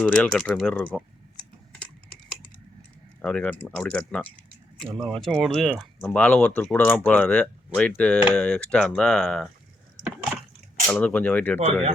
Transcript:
ரியால் கட்டுற மாரி இருக்கும். அப்படி கட்டினா. நல்லா வாச்சும் ஓடுது. நம்ம ஆளும் ஒருத்தர் கூட தான் போகிறாரு. வெயிட்டு எக்ஸ்ட்ரா இருந்தால் அதில் வந்து கொஞ்சம் வெயிட் எடுத்துட வேண்டியது.